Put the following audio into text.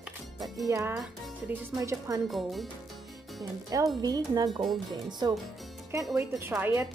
But yeah, so this is my Japan Gold and LV na gold din. So, can't wait to try it.